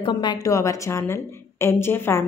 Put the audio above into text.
Welcome back to our channel MJ family.